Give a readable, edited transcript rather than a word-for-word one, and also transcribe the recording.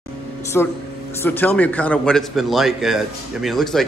So tell me kind of what it's been like. I mean, it looks like